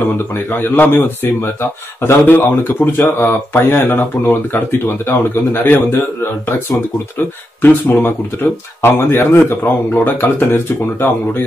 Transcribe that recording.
வந்து பண்ணிருக்கான். எல்லாமே வந்து சேம் மாதிரி தான். அதாவது அவனுக்கு பிடிச்ச பையன் இல்லைன்னா பொண்ணு வந்து கடத்திட்டு வந்துட்டு அவனுக்கு வந்து நிறைய வந்து ட்ரக்ஸ் வந்து கொடுத்துட்டு பில்ஸ் மூலமா கொடுத்துட்டு அவங்க வந்து இறந்ததுக்கு அப்புறம் அவங்களோட கழுத்தை நெரிச்சு கொண்டுட்டு அவங்களோட.